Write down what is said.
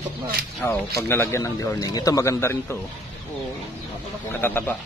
Na. Oo, pag nalagyan ng dehorning. Ito maganda rin to. Oo. Katataba.